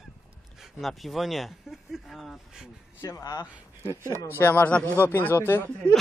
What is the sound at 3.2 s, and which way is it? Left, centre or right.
Speech, left.